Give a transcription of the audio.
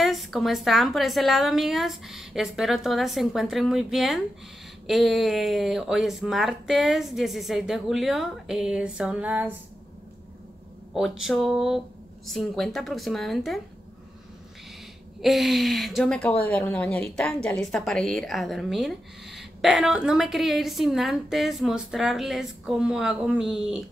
¿Cómo están por ese lado, amigas? Espero todas se encuentren muy bien. Hoy es martes 16 de julio, son las 8:50 aproximadamente. Yo me acabo de dar una bañadita, ya lista para ir a dormir. Pero no me quería ir sin antes mostrarles cómo hago mi